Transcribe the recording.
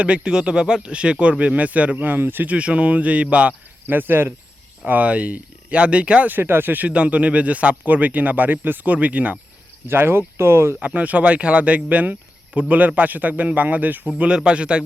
ব্যক্তিগত ব্যাপার, সে করবে ম্যাচের সিচুয়েশন অনুযায়ী বা ম্যাচের ইয়া দেখা সেটা সে সিদ্ধান্ত নেবে যে সাব করবে কিনা বা রিপ্লেস করবে কিনা। যাই হোক, তো আপনারা সবাই খেলা দেখবেন, ফুটবলের পাশে থাকবেন, বাংলাদেশ ফুটবলের পাশে থাকবেন।